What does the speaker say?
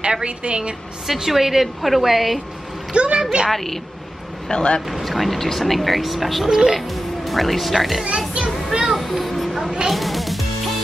Everything situated, put away. Daddy, Philip, is going to do something very special today, or at least start it. Let's do fruit, okay?